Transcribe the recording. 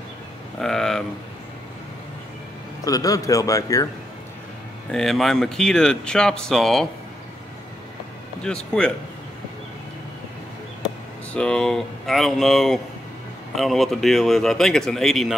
For the dovetail back here. And my Makita Chopsaw just quit. So I don't know what the deal is. I think it's an 89.